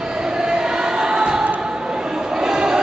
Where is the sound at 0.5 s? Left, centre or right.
Centre.